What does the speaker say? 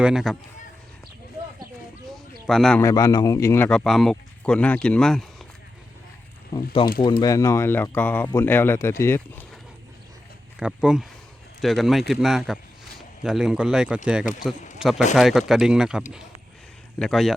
ด้วยนะครับ ปลานางแม่บ้านน้องอุ๋งอิงแล้วก็ปลาหมกคนหน้ากินมาก ตองปูนแบน้อยแล้วก็บุญแอลแล้วแต่ทีเอส ครับผมเจอกันไม่คลิปหน้าครับ อย่าลืมกดไลค์กดแชร์กับ subscribe กดกระดิ่งนะครับ แล้วก็อย่า